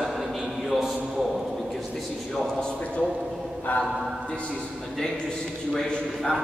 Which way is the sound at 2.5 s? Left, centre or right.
Centre.